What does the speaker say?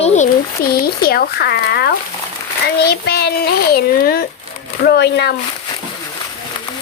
มีหินสีเขียวขาว อันนี้เป็นหิน โรยนำ